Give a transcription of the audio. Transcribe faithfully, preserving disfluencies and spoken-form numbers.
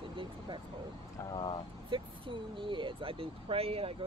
They didn't come back home. Ah. sixteen years. I've been praying. I go.